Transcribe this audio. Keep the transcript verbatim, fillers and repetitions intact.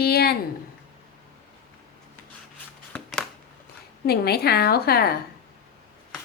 ยน หนึ่งไม้เท้าค่ะ